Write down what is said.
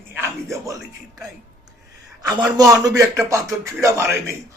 আমি যা বলেছি তাই। আমার মহানবী একটা পাথর ছুঁড়া মারেনি।